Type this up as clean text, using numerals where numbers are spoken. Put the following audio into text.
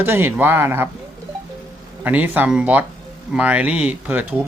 ก็จะเห็นว่านะครับ อันนี้ sum watt mile per tube.